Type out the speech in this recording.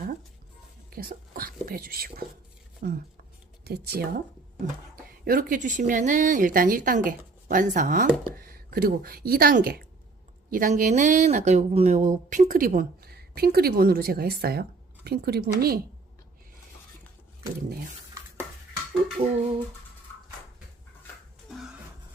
이렇게 해서 꽉 빼주시고, 됐지요? 이렇게 주시면은 일단 1단계 완성. 그리고 2단계. 2단계는 아까 요거 보면 요거 핑크 리본으로 제가 했어요. 핑크 리본이 여기 있네요. 우우.